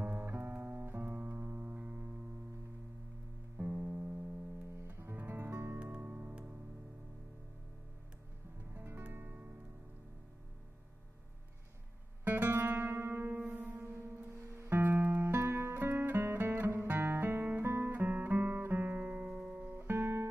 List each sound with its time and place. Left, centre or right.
0.0 s music: right
3.5 s music: right
5.1 s music: right
5.8 s music: right
8.7 s music: right
12.3 s music: right
13.7 s music: right
17.0 s guitar: right
19.7 s music: right